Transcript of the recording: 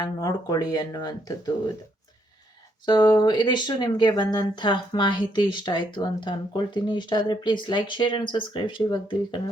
ನೋಡ್ಕೊಳ್ಳಿ ಅನ್ನುವಂಥದ್ದು ಇದು. ಸೊ ಇದಿಷ್ಟು ನಿಮಗೆ ಬಂದಂಥ ಮಾಹಿತಿ ಇಷ್ಟ ಆಯಿತು ಅಂತ ಅಂದ್ಕೊಳ್ತೀನಿ. ಇಷ್ಟ ಆದರೆ please like, share and subscribe Shri Vagdevi Kannada.